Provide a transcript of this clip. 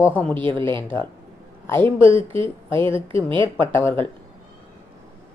போக முடியவில்லை என்றால் 50 வயதுக்கு மேற்பட்டவர்கள்.